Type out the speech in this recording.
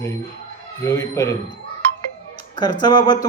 होईपर्यंत. खर्चाबाबत.